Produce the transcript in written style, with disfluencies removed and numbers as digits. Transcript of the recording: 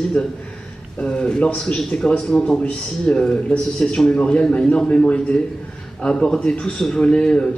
Lorsque j'étais correspondante en Russie, l'association Mémorial m'a énormément aidée à aborder tout ce volet.